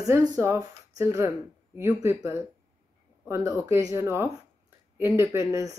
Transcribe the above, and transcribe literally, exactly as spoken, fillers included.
Presence of children, you people, on the occasion of Independence.